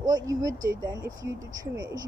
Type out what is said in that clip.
What you would do then, if you did trim it, is